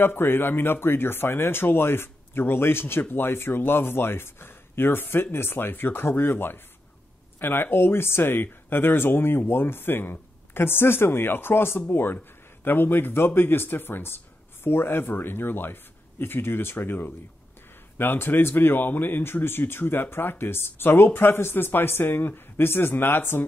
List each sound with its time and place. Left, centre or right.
0.0 s speech: left